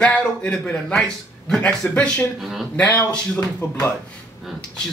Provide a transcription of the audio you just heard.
Battle. It'd have been a nice, good exhibition. Now she's looking for blood. She's